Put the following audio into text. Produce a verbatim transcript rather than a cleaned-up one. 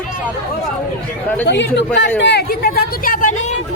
साडेतीनशे रुपयाला. तिथं जातो त्या बनी.